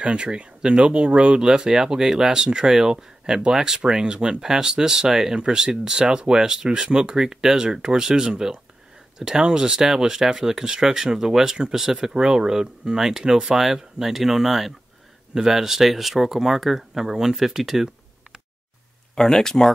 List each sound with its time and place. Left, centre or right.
0.0 s speech: right; by 17.8 s centre
19.1 s speech: centre